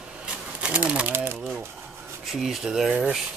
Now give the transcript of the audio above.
I'm going to add a little cheese to theirs.